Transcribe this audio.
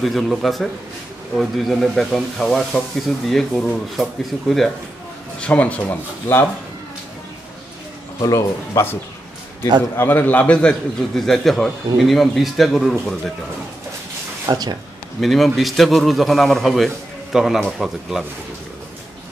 দুইজন লোক আছে, ওই দুইজনের বেতন খাওয়া সব কিছু দিয়ে গরুর সব কিছু কইরা সমান সমান লাভ হলো বাছুর। কিন্তু আমার লাভে যদি যাইতে হয় মিনিমাম 20টা গরুর উপরে যেতে হবে। আচ্ছা, মিনিমাম 20টা গরু যখন আমার হবে তখন আমার প্রজেক্ট লাভের দিকে চলে যাবে।